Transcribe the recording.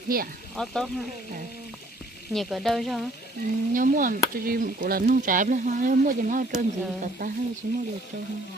Ob taub. Nyiam kom dau zog. Yog muaj, kuv los nug tsam ib pliag, yog muaj ces muab rau ntxiv kom tag, tsis muaj ces tso.